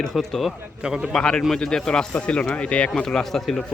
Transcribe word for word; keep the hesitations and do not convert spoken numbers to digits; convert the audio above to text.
হতো তখন তো পাহাড়ের মধ্যে দিয়ে তো রাস্তা ছিল না, এটাই একমাত্র রাস্তা ছিল।